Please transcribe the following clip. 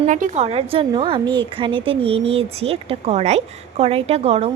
রান্নাটি করার জন্য আমি এখানেতে নিয়ে নিয়েছি একটা কড়াই। কড়াইটা গরম।